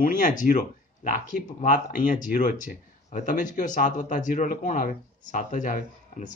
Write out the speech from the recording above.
ગુણ્યા 0, એટલે આખી વાત અહીંયા 0 જ છે. હવે તમે જ કહો, 7 વત્તા 0 એટલે કોણ આવે? 7 જ આવે. અને